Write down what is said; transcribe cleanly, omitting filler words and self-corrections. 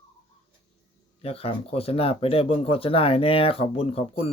อย่าข้ามโฆษณาไปเด้อ เบิ่งโฆษณาให้แน่ ขอบบุญขอบคุณ